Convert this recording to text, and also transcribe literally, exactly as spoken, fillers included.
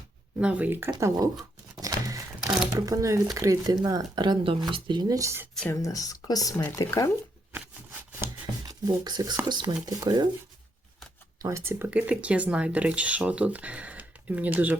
Новий каталог. Пропоную відкрити на рандомній сторіночці. Це в нас косметика. Боксик з косметикою. Ось цей пакетик, я знаю, до речі, що тут. І мені дуже